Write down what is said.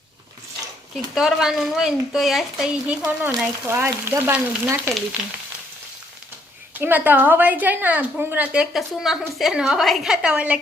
કંઈક તરવાનું હોય ને તોય આજ તો એ હીહો ન નાખ્યો, આ જ ડબ્બાનું જ નાખેલું છે. એમાં તો હવાઈ જાય ને ભૂંગળા તો, એક તો સુમાહું છે ને હવાઈ ખાતા હોય એટલે.